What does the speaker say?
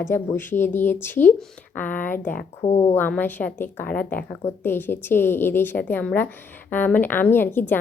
বসিয়ে দিয়েছি। আর দেখো আমার সাথে কারা দেখা করতে এসেছে, এদের সাথে আমরা মানে আমি আর কি।